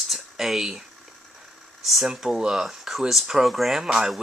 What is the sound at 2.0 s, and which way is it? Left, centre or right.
Speech, centre.